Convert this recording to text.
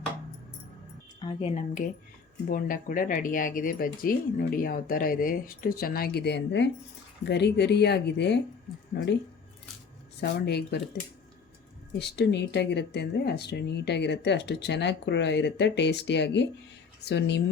ಹಾಗೆ ನಮಗೆ ಬೋಂಡ ಕೂಡ ರೆಡಿಯಾಗಿದೆ. ಬಜ್ಜಿ ನೋಡಿ ಯಾವ ಥರ ಇದೆ, ಎಷ್ಟು ಚೆನ್ನಾಗಿದೆ ಅಂದರೆ ಗರಿ ಗರಿಯಾಗಿದೆ. ನೋಡಿ ಸೌಂಡ್ ಹೇಗೆ ಬರುತ್ತೆ, ಎಷ್ಟು ನೀಟಾಗಿರುತ್ತೆ ಅಂದರೆ ಅಷ್ಟು ನೀಟಾಗಿರುತ್ತೆ, ಅಷ್ಟು ಚೆನ್ನಾಗಿ ಕೂಡ ಇರುತ್ತೆ ಟೇಸ್ಟಿಯಾಗಿ. ಸೊ ನಿಮ್ಮ.